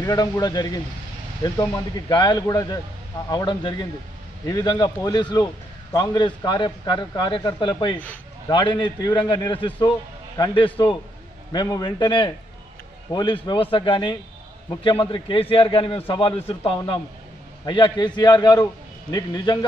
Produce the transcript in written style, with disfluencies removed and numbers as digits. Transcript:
తిరగడం కూడా జరిగింది. ఎంతోమందికి గాయాలు కూడా అవడం జరిగింది. ఈ విధంగా పోలీసులు కాంగ్రెస్ కార్యకర్తలపై దాడిని తీవ్రంగా నిరసిస్తూ, ఖండిస్తూ మేము వెంటనే పోలీస్ వ్యవస్థకు కానీ ముఖ్యమంత్రి కేసీఆర్ కానీ మేము సవాల్ విసురుతూ ఉన్నాము. అయ్యా కేసీఆర్ గారు, నీకు నిజంగా